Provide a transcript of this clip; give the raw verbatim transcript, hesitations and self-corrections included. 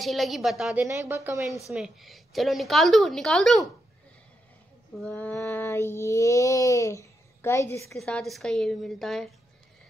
अच्छी लगी बता देना एक बार कमेंट्स में। चलो निकाल दूँ निकाल दूँ। वाह ये गाइस, इसके साथ इसका ये भी मिलता है।